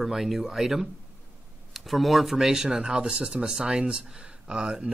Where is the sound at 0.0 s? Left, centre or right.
Centre.